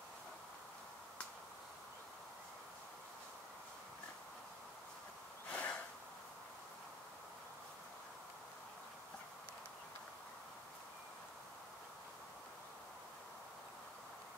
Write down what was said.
(no speech)